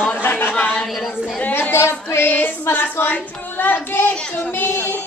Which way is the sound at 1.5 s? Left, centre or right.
Left.